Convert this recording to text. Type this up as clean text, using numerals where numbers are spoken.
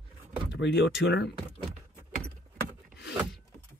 The radio tuner.